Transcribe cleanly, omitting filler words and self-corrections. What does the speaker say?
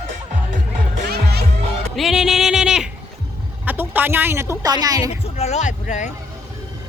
นี่ นี่ เอาตุ๊กต่อใหญ่นะ ตุ๊กต่อใหญ่นะ มันชุดละ 100 ผู้ใด